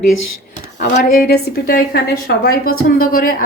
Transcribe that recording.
Dish. আমার এই রেসিপিটা এখানে সবাই পছন্দ করে।